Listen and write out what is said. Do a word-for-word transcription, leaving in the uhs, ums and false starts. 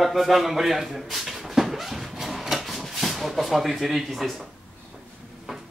Как на данном варианте. Вот посмотрите, рейки здесь.